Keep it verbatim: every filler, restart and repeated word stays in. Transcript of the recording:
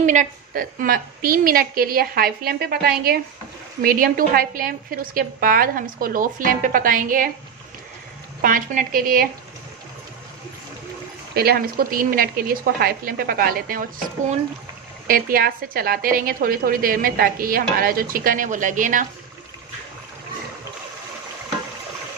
Minute तीन minute के लिए हाई फ्लेम पे पकाएंगे, medium to high flame. फिर उसके बाद हम इसको लो फ्लेम पे पकाएंगे पाँच मिनट के लिए। पहले हम इसको तीन मिनट के लिए इसको हाई फ्लेम पे पका लेते हैं और स्पून एहतियात से चलाते रहेंगे थोड़ी थोड़ी देर में, ताकि ये हमारा जो चिकन है वो लगे ना।